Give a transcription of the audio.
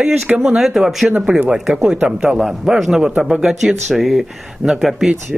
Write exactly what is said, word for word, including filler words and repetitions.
А есть кому на это вообще наплевать, какой там талант. Важно вот обогатиться и накопить.